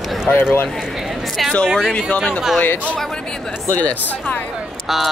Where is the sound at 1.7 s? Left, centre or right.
Centre.